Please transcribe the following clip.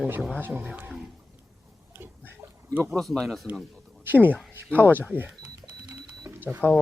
이런 식으로 하시면 되고요. 이거 플러스 마이너스는 어떤? 힘이요. 파워죠. 예. 자, 파워.